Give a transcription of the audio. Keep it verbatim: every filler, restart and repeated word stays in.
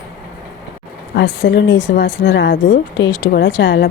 అస్సలు నీసు వాసన రాదు, టేస్ట్ కూడా చాలా.